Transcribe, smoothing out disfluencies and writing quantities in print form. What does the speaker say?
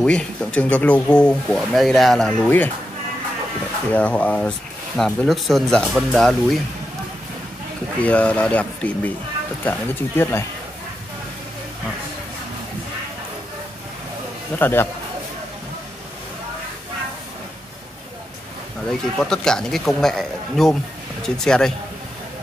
Núi tượng trưng cho cái logo của Merida là núi này. Thì họ làm cái nước sơn giả vân đá núi cực kỳ là đẹp, tỉ mỉ tất cả những cái chi tiết này. Đó. Rất là đẹp. Ở đây thì có tất cả những cái công nghệ nhôm ở trên xe đây.